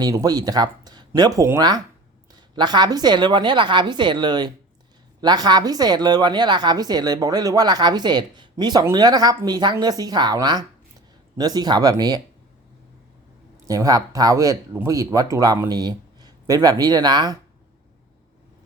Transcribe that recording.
หลวงพ่ออิฐนะครับ เนื้อผงนะ ราคาพิเศษเลยวันนี้ราคาพิเศษเลย ราคาพิเศษเลยวันนี้ราคาพิเศษเลยบอกได้เลยว่าราคาพิเศษมีสองเนื้อนะครับ มีทั้งเนื้อสีขาวนะ เนื้อสีขาวแบบนี้ เห็นไหมครับท้าวเวสหลวงพ่ออิฐวัดจุฬามณี เป็นแบบนี้เลยนะ